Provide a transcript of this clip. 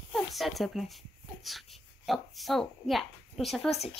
That's okay. Oh, yeah. You're supposed to.